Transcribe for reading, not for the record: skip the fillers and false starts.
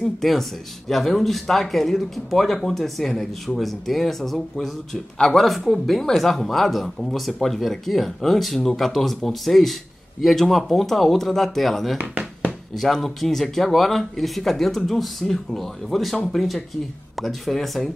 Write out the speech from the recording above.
Intensas. Já vem um destaque ali do que pode acontecer, né? De chuvas intensas ou coisas do tipo. Agora ficou bem mais arrumado, ó, como você pode ver aqui, ó. Antes no 14.6 ia de uma ponta a outra da tela, né? Já no 15 aqui agora, ele fica dentro de um círculo, ó. Eu vou deixar um print aqui da diferença.